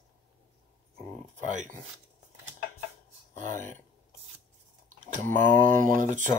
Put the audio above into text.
Ooh, fighting. Alright. Come on, one of the